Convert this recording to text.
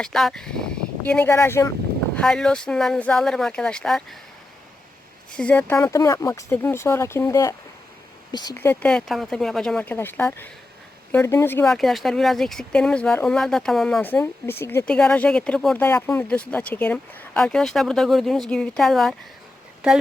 Arkadaşlar, yeni garajım hayırlı olsunlarınızı alırım arkadaşlar. Size tanıtım yapmak istedim. Bir sonrakinde bisiklete tanıtım yapacağım arkadaşlar. Gördüğünüz gibi arkadaşlar, biraz eksiklerimiz var. Onlar da tamamlansın. Bisikleti garaja getirip orada yapım videosu da çekerim. Arkadaşlar, burada gördüğünüz gibi bir tel var. Tel.